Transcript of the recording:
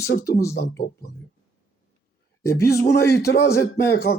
Sırtımızdan toplanıyor. Biz buna itiraz etmeye kalktık.